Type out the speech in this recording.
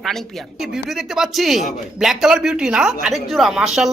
Running pair. Beauty দেখতে পাচ্ছি, black colour beauty না, আরেক জোড়া মার্শাল।